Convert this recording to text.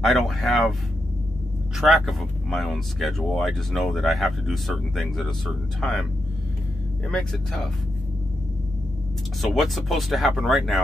I don't have track of my own schedule. I just know that I have to do certain things at a certain time. It makes it tough. So what's supposed to happen right now?